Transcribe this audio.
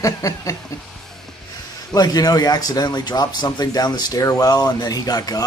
Like, you know, he accidentally dropped something down the stairwell and then he got got.